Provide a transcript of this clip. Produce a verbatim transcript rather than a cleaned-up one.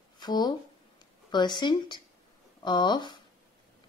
four percent of.